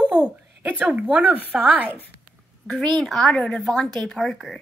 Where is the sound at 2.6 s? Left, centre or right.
Centre.